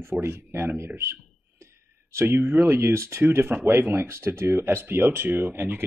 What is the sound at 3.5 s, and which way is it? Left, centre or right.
Speech, right.